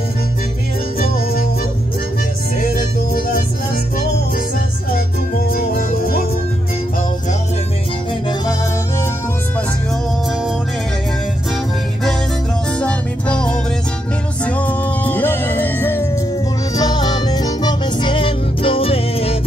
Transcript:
Sentimiento de hacer todas las cosas a tu modo, ahogarme en el mar de tus pasiones y destrozar mis pobres ilusiones. Culpable no me siento de.